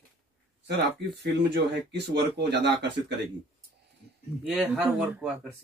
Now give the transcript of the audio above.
Sir, आपकी film जो है किस वर्ग को ज्यादा आकर्षित करेगी? ये हर वर्ग को आकर्षित।